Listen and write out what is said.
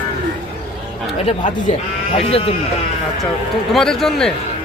এটা ভাতিজার জন্য। আচ্ছা, তোমাদের জন্যে?